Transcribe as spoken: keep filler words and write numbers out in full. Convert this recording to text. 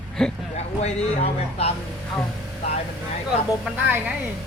อย่าอวยดิเอาแบบตามเอาตายมันไง ก็ระบบมันได้ไง